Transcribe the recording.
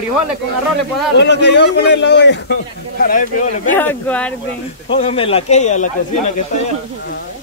Frijoles con arroz le puedo dar. Bueno, que yo voy a poner la olla para ver frijoles. Dios guarde. Póngame la aquella, la cocina que está allá.